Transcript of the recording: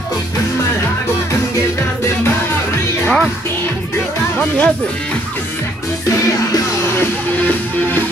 Huh? Mommy has it.